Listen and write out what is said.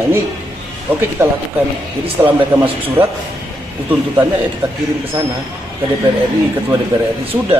Ini oke kita lakukan. Jadi setelah mereka masuk surat, tuntutannya ya kita kirim ke sana, ke DPR RI, Ketua DPR RI sudah.